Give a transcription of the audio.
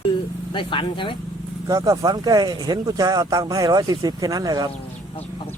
ได้ฝันใช่ไหม ก็ฝันก็เห็นผู้ชายเอาตังค์มาให้140แค่นั้นแหละครับ เอา